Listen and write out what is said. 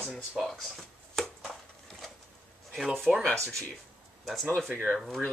In this box. Halo 4 Master Chief. That's another figure I really